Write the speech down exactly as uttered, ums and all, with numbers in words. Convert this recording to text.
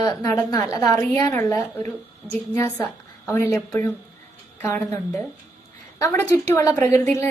നടന്നാൽ അത് അറിയാനുള്ള ഒരു ജിജ്ഞാസ അവനിൽ എപ്പോഴും കാണുന്നുണ്ട്. നമ്മുടെ ചുറ്റുമുള്ള പ്രകൃതിയിൽ.